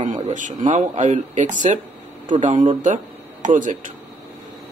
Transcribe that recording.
Firmware version. Now I will accept to download the project.